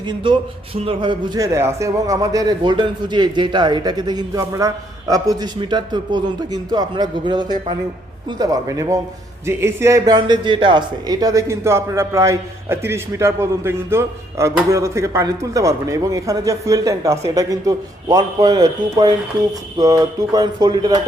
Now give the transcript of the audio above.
কিন্তু সুন্দরভাবে বুঝিয়ে দেওয়া আছে। এবং আমাদের গোল্ডেন ফুজি যেটা, এটাকে কিন্তু আপনারা 25 মিটার পর্যন্ত কিন্তু আপনারা গভীরতা থেকে পানি তুলতে পারবেন। এবং যে এসিআই ব্র্যান্ডের যেটা আছে, এটাতে কিন্তু আপনারা প্রায় 30 মিটার পর্যন্ত কিন্তু গভীরতা থেকে পানি তুলতে পারবেন। এবং এখানে যে ফুয়েল ট্যাঙ্কটা আছে, এটা কিন্তু 1.2.2 2.4 লিটার।